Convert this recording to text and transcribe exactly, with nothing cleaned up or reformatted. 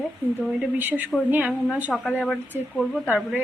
কিন্তু এটা বিশ্বাস করিনি। আমি ভাবলাম সকালে আবার চেক করবো, তারপরে।